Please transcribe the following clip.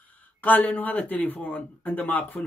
قال لأنه هذا التليفون عندما أقفله.